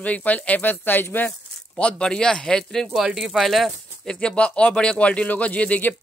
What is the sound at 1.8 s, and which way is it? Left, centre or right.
Speech, left.